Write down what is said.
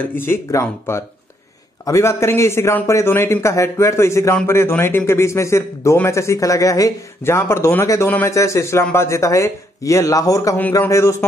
इसी ग्राउंड पर। अभी बात करेंगे इसी ग्राउंड पर ये दोनों ही टीम का head to head. तो इसी ग्राउंड पर ये दोनों ही टीम के बीच में सिर्फ 2 मैचेस ही खेला गया है, जहां पर दोनों के दोनों मैचेस इस्लामाबाद जीता है। ये लाहौर का होम ग्राउंड है दोस्तों।